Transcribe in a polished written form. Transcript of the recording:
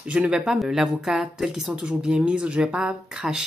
Je ne vais pas l'avocate, celles qui sont toujours bien mises, je vais pas cracher.